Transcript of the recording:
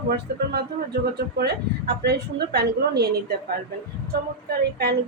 হোয়াটসঅ্যাপের মাধ্যমে যোগাযোগ করে আপনারা এই সুন্দর প্যান্টগুলো নিয়ে নিতে পারবেন। চমৎকার এই প্যান্ট।